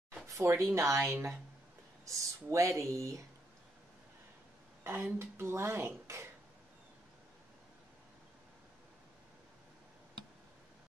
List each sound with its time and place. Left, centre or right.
0.4 s speech: right
1.1 s speech: right
2.0 s speech: right
4.8 s speech: right